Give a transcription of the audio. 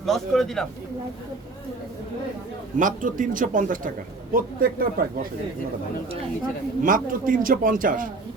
Loss করে দিলাম। মাত্র 350 টাকা প্রত্যেকটার প্রাইস। বসে, মাত্র 350।